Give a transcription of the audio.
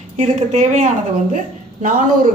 இதுக்கு தேவையானது வந்து 400